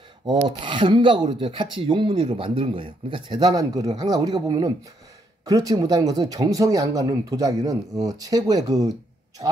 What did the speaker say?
다 음각으로 같이 용무늬로 만드는 거예요. 그러니까 대단한 거를 항상 우리가 보면은 그렇지 못하는 것은 정성이 안 가는 도자기는 최고의 그.